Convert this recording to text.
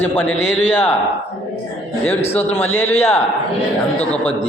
చెప్పండి హల్లెలూయా. దేవునికి స్తోత్రం, హల్లెలూయా. అంత గొప్ప.